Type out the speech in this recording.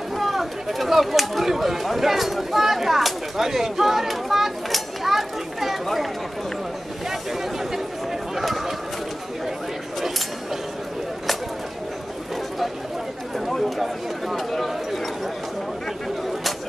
Uwaga! Chory Maksym i Artur Sępy.